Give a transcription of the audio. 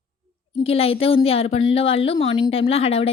ఇంక ఇలా అయితే ఉంది ఎవరి పనుల్లో వాళ్ళు. మార్నింగ్ టైంలో హడావిడి.